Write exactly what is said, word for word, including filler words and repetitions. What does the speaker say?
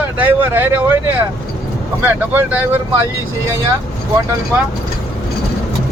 Driver હારે હોય ને, અમે ડબલ ડ્રાઈવરમાં આવીએ છીએ અહીંયા ગોંડલમાં.